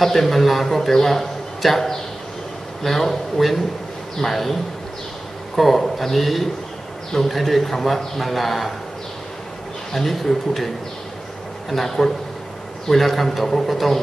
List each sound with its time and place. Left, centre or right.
0.0 s a man's voice: centre
5.6 s a man's voice: centre
9.9 s a man's voice: centre
11.7 s a man's voice: centre